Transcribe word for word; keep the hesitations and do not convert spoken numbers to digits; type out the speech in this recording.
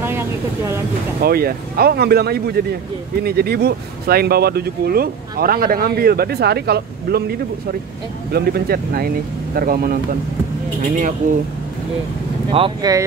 Orang yang ikut jualan juga. Oh iya. Oh, ngambil sama ibu jadinya. Iya. Ini jadi ibu selain bawa tujuh puluh, orang ada ngambil. Berarti sehari kalau belum di itu Bu, sorry. Eh. Belum dipencet. Nah ini, ntar kalau mau nonton. Iya. Nah ini aku. Iya. Oke.